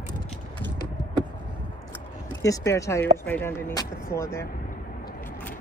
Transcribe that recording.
Your spare tire is right underneath the floor there.